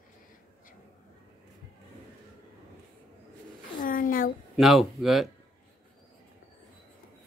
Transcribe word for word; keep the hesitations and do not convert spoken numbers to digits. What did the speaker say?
Uh, no. No, good.